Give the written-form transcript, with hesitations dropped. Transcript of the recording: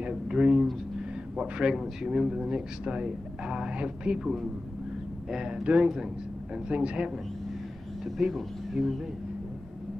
Have dreams, what fragments you remember the next day have people doing things and things happening to people, human beings. You know?